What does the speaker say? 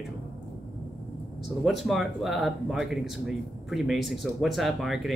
So the WhatsApp marketing is going to be pretty amazing. So WhatsApp marketing.